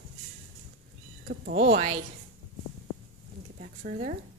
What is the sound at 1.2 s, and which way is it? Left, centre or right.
Speech, right.